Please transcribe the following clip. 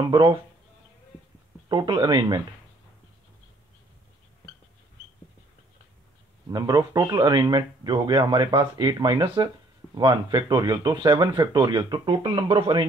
Number of total arrangement जो हो गया हमारे पास 8 माइनस 1 फैक्टोरियल, तो 7 फैक्टोरियल। तो total number of arrangement.